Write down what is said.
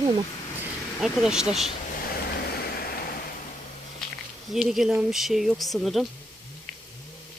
Ama arkadaşlar, yeni gelen bir şey yok sanırım.